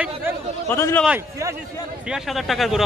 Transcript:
কত দিল ভাই? 86,000 টাকার গরু।